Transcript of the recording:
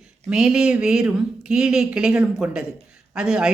மேலே வேரும் கீழே கிளைகளும் கொண்டது. அது.